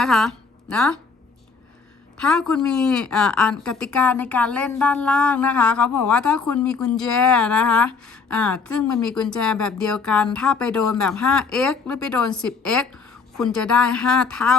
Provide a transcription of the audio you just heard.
นะคะนะ ถ้าคุณมีอ่านกติกาในการเล่นด้านล่างนะคะ เขาบอกว่าถ้าคุณมีกุญแจนะคะซึ่งมันมีกุญแจแบบเดียวกัน ถ้าไปโดนแบบ 5x หรือไปโดน 10x คุณจะได้ 5 เท่า